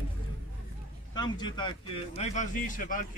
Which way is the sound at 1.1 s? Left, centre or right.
Centre.